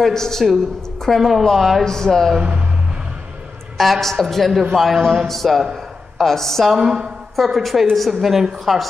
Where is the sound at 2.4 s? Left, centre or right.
Centre.